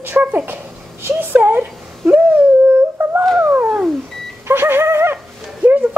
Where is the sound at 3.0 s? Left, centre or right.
Right.